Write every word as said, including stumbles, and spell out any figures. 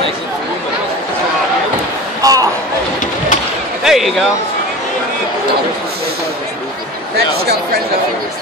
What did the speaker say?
Oh! There you go. That just got friend zoned.